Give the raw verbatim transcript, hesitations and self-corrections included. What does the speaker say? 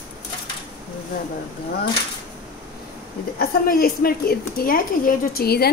ज़बरदस्त। असल में ये इसमें किया है कि ये जो चीज़ है।